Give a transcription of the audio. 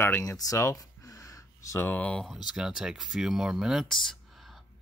Starting itself, so it's gonna take a few more minutes.